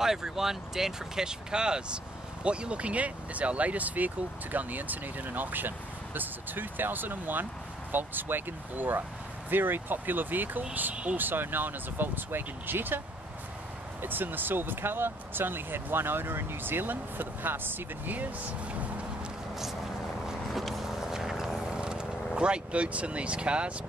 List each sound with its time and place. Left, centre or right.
0.0 s speech: centre; by 13.0 s right
14.0 s speech: right
18.7 s music: right
20.2 s vehicle: centre; by 23.7 s right